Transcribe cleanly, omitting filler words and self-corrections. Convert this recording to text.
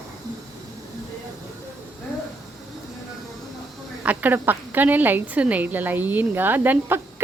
అక్కడ పక్కనే లైట్స్ ఉన్నాయి ఇట్లా లైన్గా, దాని పక్క.